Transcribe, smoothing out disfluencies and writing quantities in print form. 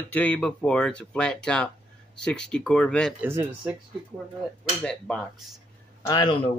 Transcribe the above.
It to you before. It's a flat top 60 Corvette. Is it a 60 Corvette? Where's that box? I don't know.